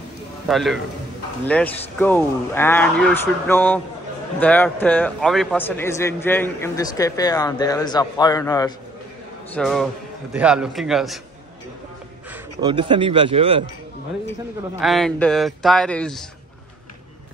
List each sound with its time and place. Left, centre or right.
0.5 s a man's voice: centre
9.5 s speech: centre
12.3 s a man's voice: centre
14.8 s speech: centre